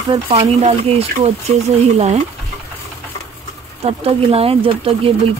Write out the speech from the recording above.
फिर पानी डाल के इसको अच्छे से हिलाएं, तब तक हिलाएं जब तक ये बिल्कुल।